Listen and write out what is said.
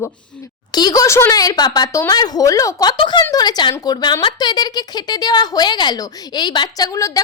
কি গো সোনাইয়ের পাপা, তোমার হলো? কতক্ষণ ধরে চান করবে? আমার তো এদেরকে খেতে দেওয়া হয়ে গেল। এই বাচ্চাগুলোর।